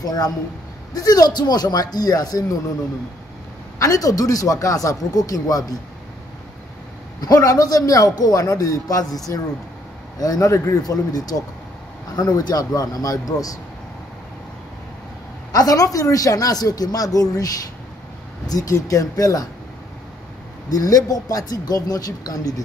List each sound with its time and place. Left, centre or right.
0.0 s a man's voice: left
3.8 s a man's voice: left
7.2 s a man's voice: left
15.5 s a man's voice: left
18.7 s a man's voice: left
20.7 s a man's voice: left